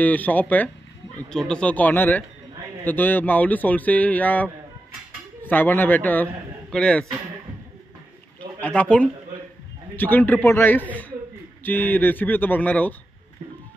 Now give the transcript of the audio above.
Shop आहे, छोटंसं corner आहे, तर तो माऊली सोलसे या साहेबांना भेटाकडे यायचं. आता आपण चिकन ट्रिपल राईसची रेसिपी आता बघणार आहोत.